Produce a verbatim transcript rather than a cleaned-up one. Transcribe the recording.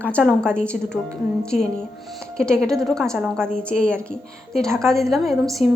কাঁচা লঙ্কা দিয়েছি দুটো চিড়ে নিয়ে, কেটে কেটে দুটো কাঁচা লঙ্কা দিয়েছি, এই আর কি। দিয়ে ঢাকা দিয়ে দিলাম একদম সিম।